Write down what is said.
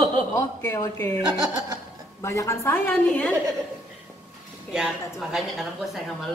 Oke. Banyakan saya nih ya. Ya, makanya karena gue sayang sama.